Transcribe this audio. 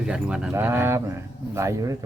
กันงวดนั้นก็ได้ ครับนะหลายอยู่เด้อ